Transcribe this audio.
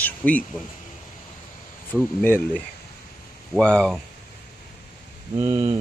Sweet one. Fruit medley. Wow.